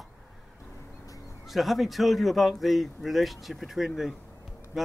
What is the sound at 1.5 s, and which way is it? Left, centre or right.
A man's voice, centre.